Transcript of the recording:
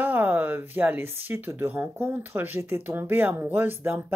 Via les sites de rencontres, j'étais tombée amoureuse d'un